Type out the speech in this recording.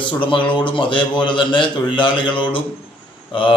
ഉടമകളോടും അതേപോലെ തന്നെ തൊഴിലാളികളോടും.